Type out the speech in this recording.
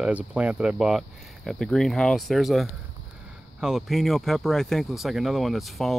As a plant that I bought at the greenhouse. There's a jalapeno pepper, I think. Looks like another one that's fallen.